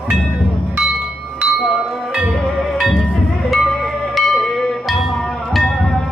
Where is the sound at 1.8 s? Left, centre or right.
Centre.